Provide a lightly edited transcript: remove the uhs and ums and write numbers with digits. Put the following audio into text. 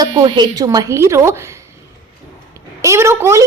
ಹೆಚ್ಚು ಮಹಿಳೆಯರು ಇವರು ಕೂಲಿ.